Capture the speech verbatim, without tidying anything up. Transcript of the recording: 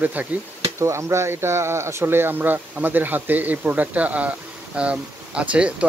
থাকি। তো আমরা এটা আসলে আমরা আমাদের হাতে এই প্রোডাক্টটা আছে। তো।